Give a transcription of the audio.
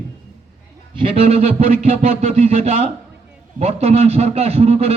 সেটা হলো যে পরীক্ষা পদ্ধতি যেটা বর্তমান সরকার শুরু করে।